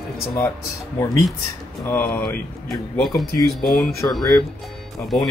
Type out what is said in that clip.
It's a lot more meat. You're welcome to use bone, short rib, bone.